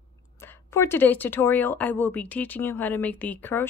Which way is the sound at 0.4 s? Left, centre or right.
Centre.